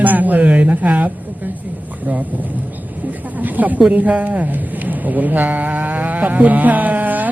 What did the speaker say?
มากเลยนะครับ ครับผม ขอบคุณค่ะ ขอบคุณครับ ขอบคุณครับ